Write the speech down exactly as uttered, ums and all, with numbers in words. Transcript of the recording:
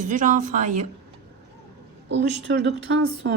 Zürafayı oluşturduktan sonra.